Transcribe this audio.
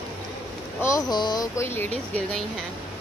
ओहो, कोई लेडीज़ गिर गई हैं।